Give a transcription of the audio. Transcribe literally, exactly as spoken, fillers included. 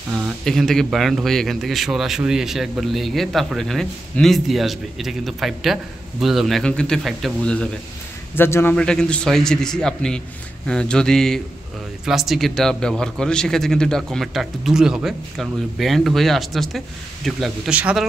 এখান থেকে ব্যান্ড হয়ে এখান থেকে সরাসরি এসে একবার লেগে তারপর এখানে নিচ দিয়ে আসবে। এটা কিন্তু পাইপটা বোঝা যাবে না, এখন কিন্তু এই পাইপটা বোঝা যাবে, যার জন্য আমরা এটা কিন্তু ছয় ইঞ্চি দিছি। আপনি যদি প্লাস্টিকেরটা ব্যবহার করেন সেক্ষেত্রে কিন্তু এটা কমেরটা একটু দূরে হবে, কারণ ওই ব্যান্ড হয়ে আস্তে আস্তে একটু লাগবে। তো সাধারণ।